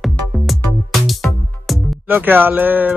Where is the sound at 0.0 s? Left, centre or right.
Centre.